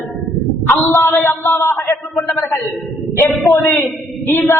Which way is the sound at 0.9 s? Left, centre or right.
Left.